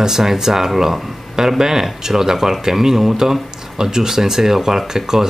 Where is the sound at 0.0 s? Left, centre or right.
Centre.